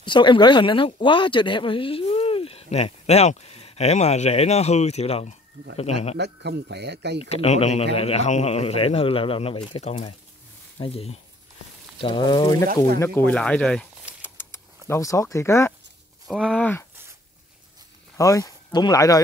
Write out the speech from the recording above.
Sao em gửi hình nó quá trời đẹp rồi. Nè, thấy không? Hễ mà rễ nó hư thì đâu. Đất không khỏe, cây không có đề kháng, không, rễ nó hư là đâu nó bị cái con này. Nó gì? Trời ơi, nó cùi lại rồi. Đau xót thiệt á. Wow. Thôi, bung lại rồi.